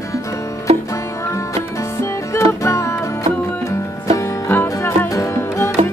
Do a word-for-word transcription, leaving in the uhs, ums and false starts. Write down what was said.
We only said goodbye with words. I died a hundred.